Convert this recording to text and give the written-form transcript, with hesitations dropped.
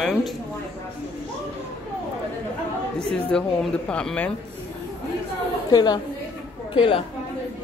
This is the home department. Kayla, Kayla.